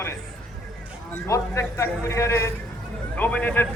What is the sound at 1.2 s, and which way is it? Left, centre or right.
A man's voice, left.